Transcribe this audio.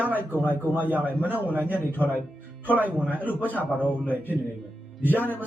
ရလိုက်ကုန်လိုက်ကုန်လိုက်ရလိုက်မနက်ဝင်လိုက်ညနေထွက်လိုက်ထွက်လိုက်ဝင်လိုက်အဲ့လိုပတ်ချပါတော့လည်းဖြစ်နေလိမ့်မယ်။ရတဲ့။